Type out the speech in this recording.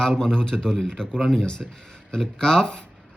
মানে হচ্ছে দলিল, এটা কোরআনই আছে। তাহলে কাফ।